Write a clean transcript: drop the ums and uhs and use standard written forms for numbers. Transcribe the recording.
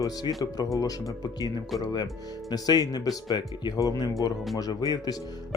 Світу, проголошена покійним королем, несе й небезпеки, і головним ворогом може виявитись.